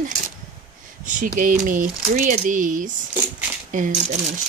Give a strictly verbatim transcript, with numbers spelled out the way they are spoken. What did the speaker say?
She gave me three of these, and I'm going to